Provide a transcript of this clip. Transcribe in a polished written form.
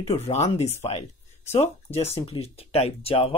To run this file. So just simply type java.